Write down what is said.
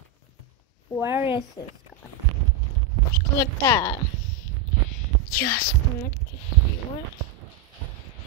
Where is this guy? Just click that. Yes. What?